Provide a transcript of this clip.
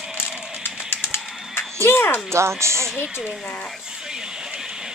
Damn! Got. I hate doing that.